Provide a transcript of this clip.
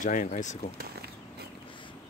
Giant icicle.